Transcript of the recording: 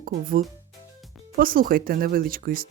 В. Послухайте невеличку історію.